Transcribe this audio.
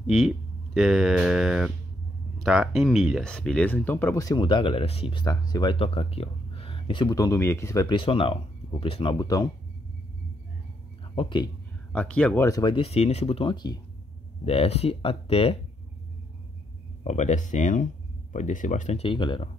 E tá em milhas, beleza? Então, pra você mudar, galera, é simples, tá? Você vai tocar aqui, ó. Nesse botão do meio aqui, você vai pressionar, ó. Vou pressionar o botão. Ok. Aqui agora você vai descer nesse botão aqui. Desce até, ó, vai descendo. Pode descer bastante aí, galera, ó.